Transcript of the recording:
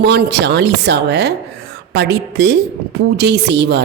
ஹனுமான் சாலிசாவை படித்து பூஜை செய்வார்.